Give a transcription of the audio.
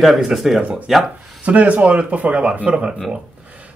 Det vi ska styra på. Ja. Så det är svaret på frågan varför de här två.